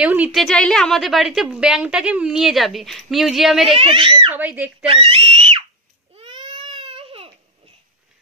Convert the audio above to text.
কেউ নিতে চাইলে আমাদের বাড়িতে ব্যাঙটাকে নিয়ে যাবে, মিউজিয়ামে রেখে দিবে, সবাই দেখতে আসবে।